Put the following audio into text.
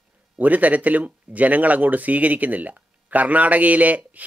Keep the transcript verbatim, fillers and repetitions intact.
ഒരു തരത്തിലും ജനങ്ങളങ്ങോട്ട് സ്വീകരിക്കുന്നില്ല. കർണാടകയിലെ.